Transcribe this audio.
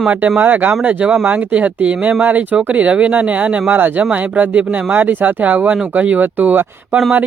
માટે મારા ગામડે જવા માંગતી હતી. મેં મારી છોકરી રવીનાને અને મારા જમાઈ પ્રદીપને મારી સાથે આવવાનું કહ્યું હતું, પણ મારી